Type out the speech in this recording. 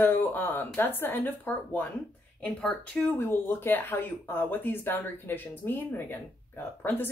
So that's the end of part one. In part two, we will look at how you what these boundary conditions mean, and again, parentheses.